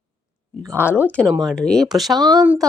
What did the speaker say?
ಆಲೋಚನೆ ಮಾಡಿರಿ, ಪ್ರಶಾಂತ.